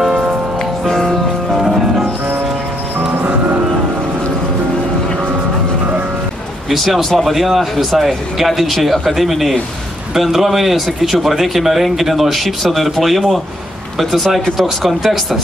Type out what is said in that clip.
Visiems laba diena, visai gedinčiai akademiniai bendruomenei, sakyčiau, pradėkime renginį nuo šypsenų ir plojimų, bet visai kitoks kontekstas.